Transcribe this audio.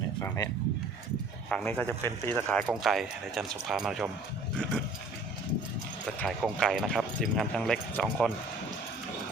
เนี่ยฝั่งนี้ก็จะเป็นตีตะข่ายกรงไก่เดี๋ยวอาจารย์สุภามาชม ตะข่ายกรงไก่นะครับทีมงานช่างเล็กสองคน